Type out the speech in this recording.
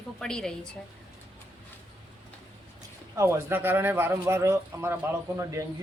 પડી રહી છે. આ વોઝના કારણે વારંવાર અમારા બાળકોનો ડેન્ગ્યુ.